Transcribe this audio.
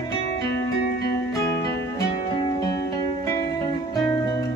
(no speech)